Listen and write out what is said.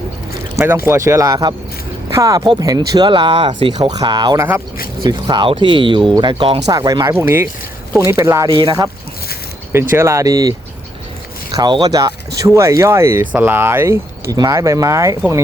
ไม่ต้องกลัวเชื้อราครับ ถ้าพบเห็นเชื้อราสีขาวๆนะครับ สีขาวที่อยู่ในกองซากใบไม้พวกนี้ พวกนี้เป็นราดีนะครับ เป็นเชื้อราดี เขาก็จะช่วยย่อยสลายกิ่งไม้ใบไม้พวกนี้